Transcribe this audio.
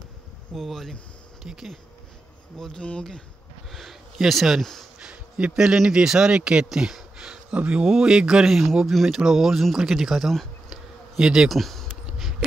वो वाले, ठीक है, बहुत जूम हो गया। ये सर ये पहले नहीं थे, सारे कहते हैं। अभी वो एक घर है, वो भी मैं थोड़ा और जूम करके दिखाता हूँ। ये देखो।